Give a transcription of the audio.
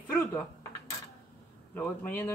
Fruto. Lo voy poniendo.